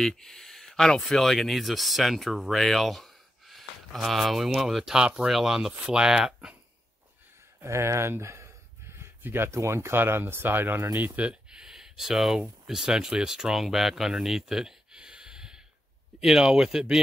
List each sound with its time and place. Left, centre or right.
0.0 s speech: centre
7.6 s speech: right
9.2 s speech: right
9.5 s speech: right
9.9 s speech: right
11.1 s a sound: right
11.6 s speech: centre